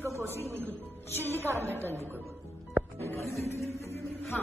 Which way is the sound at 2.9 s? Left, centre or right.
Left.